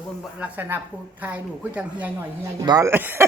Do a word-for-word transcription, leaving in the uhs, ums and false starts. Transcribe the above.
เบิ่งลักษณะผู้ทายดูคือจังเฮียหน่อยเฮียใหญ่ บอล